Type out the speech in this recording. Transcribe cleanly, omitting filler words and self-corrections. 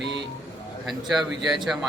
आणि ह्यांच्या विजयाच्या.